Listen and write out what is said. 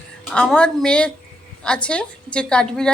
আমার মেয়ে আছে যে কাঠবিড়ালি।